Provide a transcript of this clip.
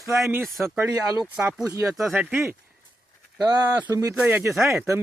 आहे, मी सकाळी आलो कापूस याच्यासाठी, तर सुमित याचेच आहे तर.